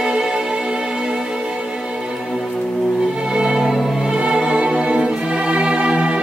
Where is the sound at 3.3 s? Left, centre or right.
Centre.